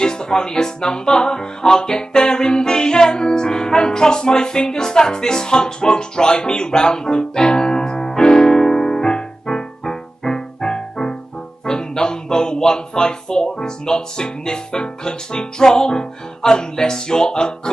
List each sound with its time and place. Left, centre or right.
0.0 s speech: centre